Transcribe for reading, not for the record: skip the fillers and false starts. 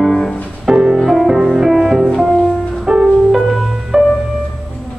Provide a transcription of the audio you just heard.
(no speech)